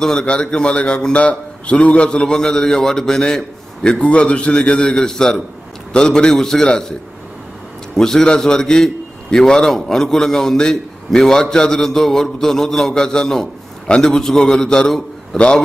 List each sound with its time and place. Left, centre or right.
0.0 s a man's voice: centre